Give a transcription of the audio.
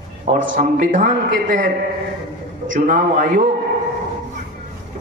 और संविधान के तहत चुनाव आयोग।